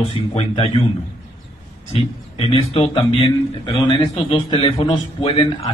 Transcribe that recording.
51. ¿Sí? En esto también, perdón, en estos dos teléfonos pueden